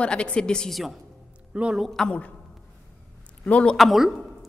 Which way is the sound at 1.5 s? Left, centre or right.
Centre.